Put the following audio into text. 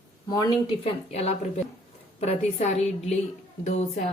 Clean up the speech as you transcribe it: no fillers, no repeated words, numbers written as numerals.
Morning tiffin ఎలా prepare. ప్రతిసారి ఇడ్లీ, దోశ.